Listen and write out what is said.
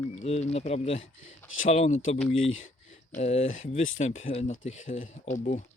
Naprawdę szalony to był jej występ na tych obu.